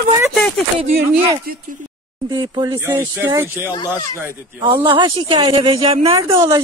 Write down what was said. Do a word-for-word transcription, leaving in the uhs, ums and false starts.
Bana tehdit ediyor, niye? Şimdi polise Ya istersen şikayet. şey Allah'a şikayet et ya. Allah'a şikayet edeceğim. Nerede olacak?